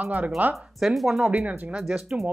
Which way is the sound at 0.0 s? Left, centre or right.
Right.